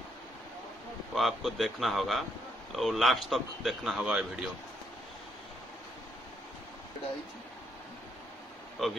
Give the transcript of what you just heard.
वो आपको देखना होगा और लास्ट तक देखना होगा ये वीडियो। और।